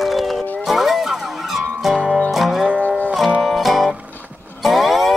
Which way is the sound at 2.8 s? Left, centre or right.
Left.